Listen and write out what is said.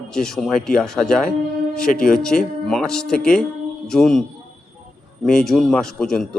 যে সময়টি আসা যায় সেটি হচ্ছে মার্চ থেকে June, May June মাস পর্যন্ত।